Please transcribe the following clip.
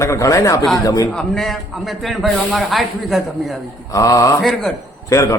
ઘણાને આપી હતી જમીન. અમે ત્રણ ભાઈ, અમારે 60 વીઘા જમીન આવી હતી. શેરગઢ. શેરગઢ.